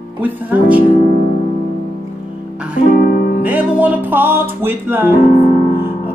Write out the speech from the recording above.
Without you, I never wanna part with life.